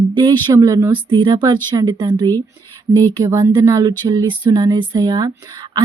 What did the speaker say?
ఉద్దేశములను స్థిరపరచండి తండ్రి. నీకే వందనాలు చెల్లిస్తున్నానేసయ్యా.